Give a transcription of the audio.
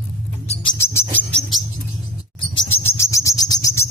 (no speech)